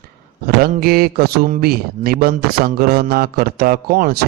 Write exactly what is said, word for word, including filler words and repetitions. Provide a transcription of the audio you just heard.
રંગે કસુંબી નિબંધ સંગ્રહના કર્તા કોણ છે?